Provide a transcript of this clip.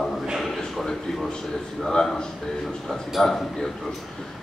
Los diferentes colectivos ciudadanos de nuestra ciudad y de otros.